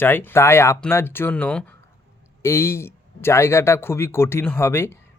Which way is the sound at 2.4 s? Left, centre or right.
Left.